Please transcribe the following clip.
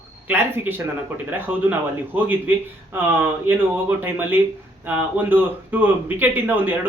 Clarification ಅನ್ನು ಕೊಟ್ಟಿದ್ದಾರೆ. ಹೌದು, ನಾವು ಅಲ್ಲಿ ಹೋಗಿದ್ವಿ. ಏನು ಹೋಗೋ ಟೈಮಲ್ಲಿ ಒಂದು 2 ವಿಕೆಟಿಂದ ಒಂದು ಎರಡು.